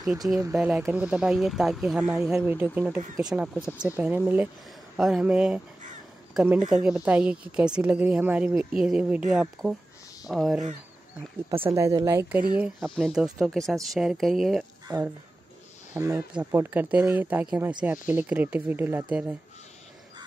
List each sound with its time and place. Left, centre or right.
0.4 s a woman's voice: centre
11.6 s speech: centre
12.5 s a woman's voice: centre
14.9 s speech: centre